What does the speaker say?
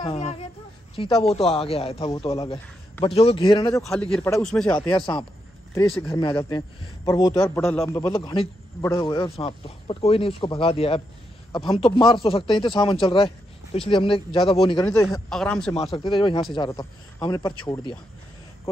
हाँ चीता वो तो आगे आया था, वो तो अलग है, बट जो घेर है ना, जो खाली घेर पड़ा है उसमें से आते हैं यार सांप, त्रेस से घर में आ जाते हैं। पर वो तो यार बड़ा लंबा, मतलब घनी बड़े हुए यार सांप तो, बट कोई नहीं, उसको भगा दिया। अब हम तो मार तो सकते हैं, तो सामान चल रहा है तो इसलिए हमने ज़्यादा वो नहीं करनी, तो आराम से मार सकते थे। जो यहाँ से जा रहा था हमने पर छोड़ दिया।